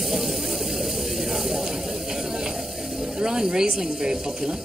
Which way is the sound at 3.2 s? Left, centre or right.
Right.